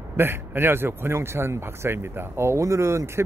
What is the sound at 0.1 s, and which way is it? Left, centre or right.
Speech, right.